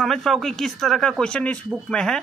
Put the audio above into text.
समझ पाओ कि किस तरह का क्वेश्चन इस बुक में है।